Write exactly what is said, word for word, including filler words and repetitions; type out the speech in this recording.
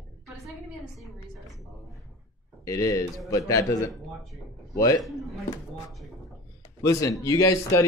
But isn't it gonna be in the same resource folder? It is, but that Yeah, that's why I'm doesn't... like watching. What? I'm like watching. Listen, you guys study.